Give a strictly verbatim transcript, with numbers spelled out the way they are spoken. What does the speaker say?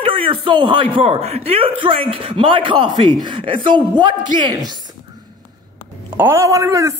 You're so hyper! You drank my coffee! So what gives? All I wanted was